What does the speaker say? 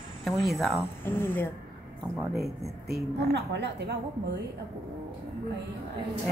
Em có nhìn rõ không? Em nhìn được. Không có để tìm. Hôm nọ có lẹo tế bào gốc mới cũ ấy.